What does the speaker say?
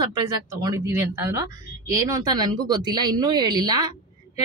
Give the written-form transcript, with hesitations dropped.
Surprise ಆಗಿ ತೊಗೊಂಡಿದ್ದೀವಿ ಅಂತಂದ್ರು. ಏನು ಅಂತ ನನಗೂ ಗೊತ್ತಿಲ್ಲ, ಇನ್ನೂ ಹೇಳಿಲ್ಲ.